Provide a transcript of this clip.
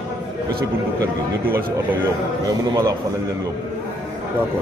Ba si buntu kër gi ñu dugal si oto yóbbu, mais mënu ma la wax fan lañ leen yóbbu. D'accord.